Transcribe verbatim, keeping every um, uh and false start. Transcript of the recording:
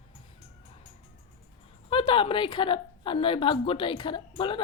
হয়তো আমরাই খারাপ, আর নয় ভাগ্যটাই খারাপ। বলে না।